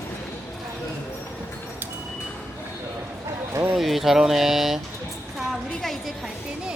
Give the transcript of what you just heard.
유이 잘 오네. 자, 우리가 이제 갈 때는.